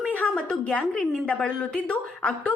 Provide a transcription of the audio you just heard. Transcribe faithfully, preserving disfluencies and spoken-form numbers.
ಮಧುಮೇಹ ಮತ್ತು ಗ್ಯಾಂಗ್ರೀನ್ನಿಂದ ಬಳಲುತ್ತಿದ್ದು, ಅಕ್ಟೋಬರ್.